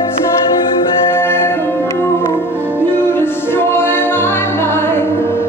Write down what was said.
Time you make a move, you destroy my mind.